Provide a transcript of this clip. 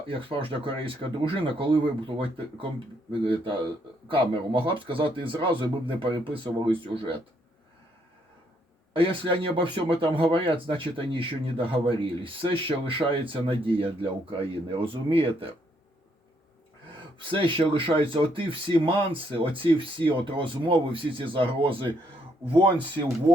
Як справжня корейська дружина, коли вимкнула камеру, могла б сказати зразу, і ми б не переписували сюжет. А если они обо всем этом говорят, значит, они еще не договорились. Все ще лишається надія для України, розумієте? Все ще лишається оті всі манси, оці всі от розмови, всі ці загрози вонсів.